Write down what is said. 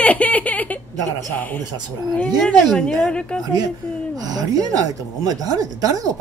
だからさ、俺さ、それありえないんだよ。マニュアル化されてるの。ありえないと思う。お前誰の。